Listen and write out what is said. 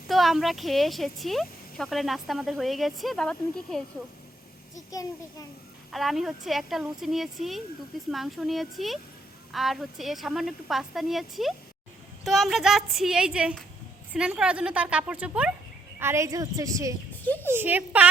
তো আমরা খেয়ে এসেছি, সকালে নাস্তা আমাদের হয়ে গেছে। বাবা তুমি কি খেয়েছো? চিকেন বিরিয়ানি। আর আমি হচ্ছে একটা লুচি নিয়েছি, 2 পিস মাংস নিয়েছি, আর হচ্ছে সামান্য একটু পাস্তা নিয়েছি। তো আমরা যাচ্ছি এই যে স্নান করার জন্য তার কাপড় চোপড়, আর এই যে হচ্ছে সে।